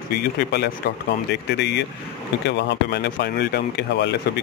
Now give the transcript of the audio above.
VUFFF.com देखते रहिए, क्योंकि वहाँ पे मैंने फाइनल टर्म के हवाले से भी।